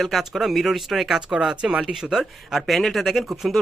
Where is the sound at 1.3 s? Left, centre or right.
Centre.